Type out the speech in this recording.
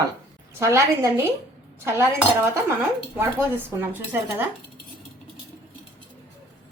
చల్లారిందండి. చల్లారిన తర్వాత మనం వడపోసేసుకున్నాం. చూసారు కదా.